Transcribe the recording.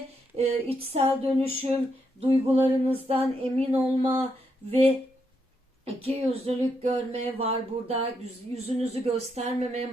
İçsel dönüşüm, duygularınızdan emin olma ve iki yüzlülük görme var burada. Yüzünüzü göstermeme.